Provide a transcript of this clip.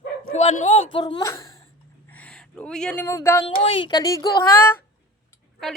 Kuan oh, porma. Luya ni mo gangoy, kaligo ha.